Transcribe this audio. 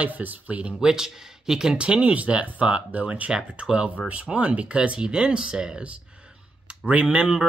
Life is fleeting, which he continues that thought, though, in chapter 12, verse 1, because he then says, remember.